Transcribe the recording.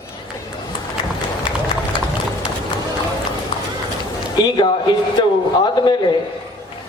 ಈಗ ಇಷ್ಟು ಆದಮೇಲೆ.